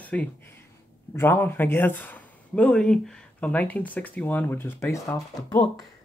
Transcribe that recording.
See, drama, I guess, movie from 1961, which is based off the book.